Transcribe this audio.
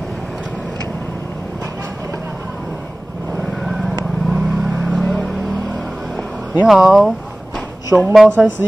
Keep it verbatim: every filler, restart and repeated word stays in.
你好，熊猫三十。